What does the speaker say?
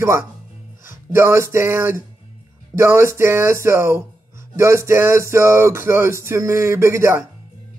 Come on. Don't stand so close to me. Break it down.